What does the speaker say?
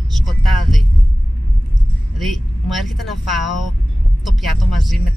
Σκοτάδι. Δηλαδή μου έρχεται να φάω το πιάτο μαζί με